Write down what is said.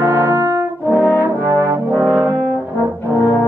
(no speech)